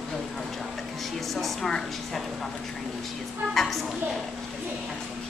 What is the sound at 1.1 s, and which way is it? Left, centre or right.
A woman's voice, centre.